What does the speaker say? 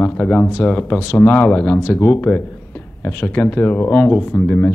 געמאכט א גאנצער פערסאנאל, א גאנצע גרופע, אפשר קענט איר אנרופן די מענטשן.